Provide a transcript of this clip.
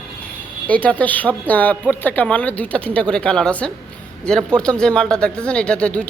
এটাতে সব প্রত্যেকটা মালের দুইটা তিনটা করে কালার আছে। যেরকম প্রথম যে মালটা দেখতেছেন, এটাতে দুইটা।